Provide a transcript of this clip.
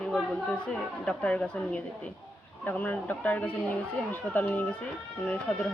এবার বলতেছে ডাক্তারের কাছে নিয়ে যেতে। আমরা ডাক্তারের কাছে নিয়ে গেছি, হাসপাতাল নিয়ে গেছি, মানে সদর।